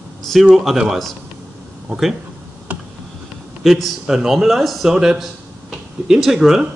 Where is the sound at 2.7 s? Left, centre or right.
Right.